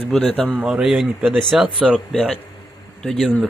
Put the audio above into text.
Буде там в районі 50-45, тоді він.